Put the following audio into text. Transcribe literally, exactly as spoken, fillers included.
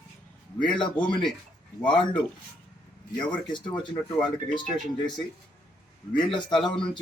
వీళ్ళ భూమిని వాళ్ళు ఎవరికి ఇష్టం వచ్చినట్టు వాళ్ళకి రిజిస్ట్రేషన్ చేసి వీళ్ళ స్థలం నుంచి.